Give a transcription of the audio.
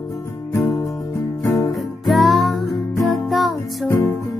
Kata kata chong.